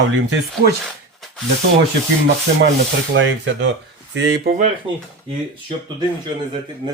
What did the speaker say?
Цей скотч для того, щоб він максимально приклеївся до цієї поверхні і щоб туди нічого не